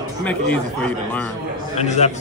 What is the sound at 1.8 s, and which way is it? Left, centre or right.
Speech, left.